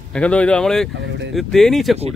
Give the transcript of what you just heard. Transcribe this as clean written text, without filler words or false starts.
എന്തോ ഇത് നമ്മള് തേനീച്ചക്കൂട്.